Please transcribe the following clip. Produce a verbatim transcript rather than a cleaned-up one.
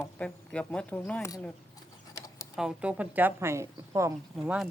ไปเกือบหมดทุกน้อยค่ะ เขาตัวเพิ่นจับให้พร้อมเมื่อวาน